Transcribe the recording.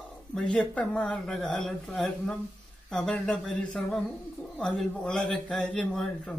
വല്യപ്പന്മാരുടെ കാലത്തായിരുന്നു. അവരുടെ പരിശ്രമം അതിൽ വളരെ കാര്യമായിട്ടുണ്ട്.